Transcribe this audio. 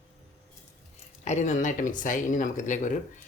അരി നന്നായിട്ട് മിക്സായി. ഇനി നമുക്കിതിലേക്കൊരു